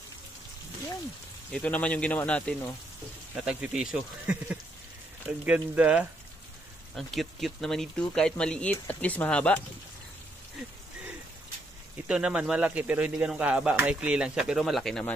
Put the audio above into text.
Yan. Ito naman yung ginawa natin, oh. Na tagpipiso. Ang ganda. Ang cute-cute naman ito. Kahit maliit, at least mahaba. Ito naman malaki pero hindi ganun kahaba. Maikli lang siya pero malaki naman.